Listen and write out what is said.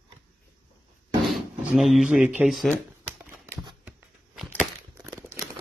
Isn't there usually a case hit?